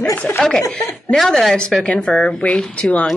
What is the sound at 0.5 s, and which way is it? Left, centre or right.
A woman's voice, centre.